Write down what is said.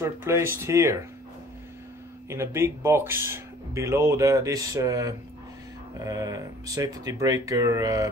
Were placed here in a big box below this safety breaker.